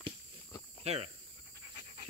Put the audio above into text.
Tara.